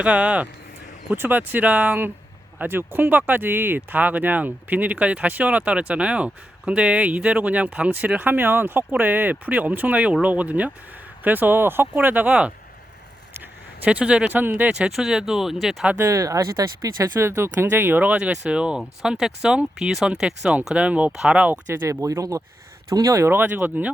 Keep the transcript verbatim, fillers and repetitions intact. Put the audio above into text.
제가 고추밭이랑 아주 콩밭까지 다 그냥 비닐까지 다 씌워놨다 그랬잖아요. 근데 이대로 그냥 방치를 하면 헛골에 풀이 엄청나게 올라오거든요. 그래서 헛골에다가 제초제를 쳤는데, 제초제도 이제 다들 아시다시피 제초제도 굉장히 여러 가지가 있어요. 선택성, 비선택성, 그 다음에 뭐 발화 억제제 뭐 이런 거 종류가 여러 가지거든요.